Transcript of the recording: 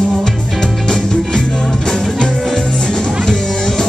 But you don't have the nerve to go.